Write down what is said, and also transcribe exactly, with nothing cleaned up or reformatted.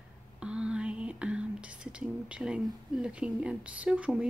I am just sitting, chilling, looking at social media.